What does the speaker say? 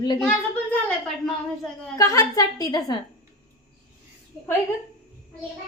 लगेच. माझा पण झालाय पाठ मामाचा. का हात चाटते तसा? होय ग?